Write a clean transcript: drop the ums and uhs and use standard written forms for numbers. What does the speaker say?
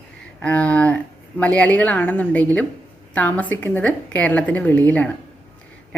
മലയാളികളാണെന്നുണ്ടെങ്കിലും താമസിക്കുന്നത് കേരളത്തിന് വെളിയിലാണ്.